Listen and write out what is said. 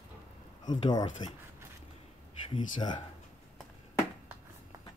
of Dorothy. She's